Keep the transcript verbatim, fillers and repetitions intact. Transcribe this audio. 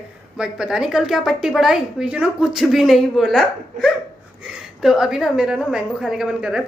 But पता नहीं कल क्या पट्टी पढ़ाई, विशु ने कुछ भी नहीं बोला। तो अभी ना मेरा ना मैंगो खाने का मन कर रहा है।